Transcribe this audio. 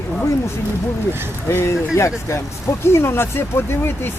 Вимушені були, як скажемо, спокійно на це подивитись.